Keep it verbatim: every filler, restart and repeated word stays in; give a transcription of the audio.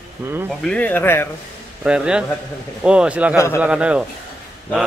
Hmm. Mobil ini rare. Rare-nya? Oh, silakan, silakan ayo. Nah.